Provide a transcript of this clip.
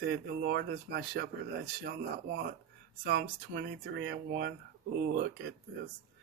Said, the Lord is my shepherd, I shall not want. Psalms 23:1. Look at this.